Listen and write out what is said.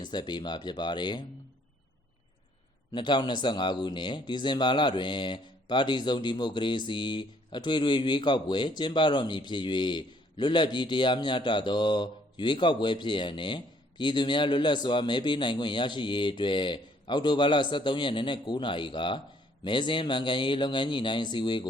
ဆက်ပေးမှာဖြစ်ပါတယ်။ 2025ခုနှစ်ဒီဇင်ဘာလတွင် ပါတီစုံဒီမိုကရေစီအထွေထွေရွေးကောက်ပွဲကျင်းပတော့မည်ဖြစ်၍လွတ်လပ်ပြီးတရားမျှတသောရွေးကောက်ပွဲဖြစ်ရန်နှင့်ပြည်သူများလွတ်လပ်စွာမဲပေးနိုင်ခွင့်ရရှိရေးအတွက်အောက်တိုဘာလ13ရက်နေ့9:00နာရီကမဲစာရင်းမှန်ကန်ရေးလုပ်ငန်းညှိနှိုင်းအစည်းအဝေးကို